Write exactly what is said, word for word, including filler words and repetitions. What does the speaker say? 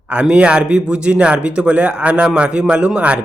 আমি আরবি বুঝি না, আরবিতে বলে আনা মাফি মালুম আরবি।